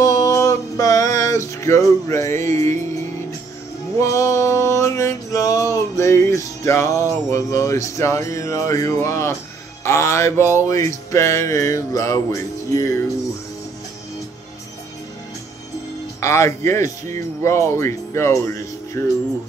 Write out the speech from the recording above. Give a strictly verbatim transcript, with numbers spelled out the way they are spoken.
One masquerade, one and lonely star, one lonely star, you know you are. I've always been in love with you. I guess you've always known it's true.